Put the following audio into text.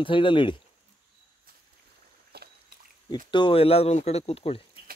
ಸೈಡಲ್ಲಿ ಇಡಿ, ಇಟ್ಟು ಎಲ್ಲಾದರೂ ಒಂದು ಕಡೆ ಕೂತ್ಕೊಳ್ಳಿ.